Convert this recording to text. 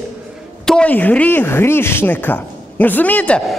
Той гріх грішника. Розумієте?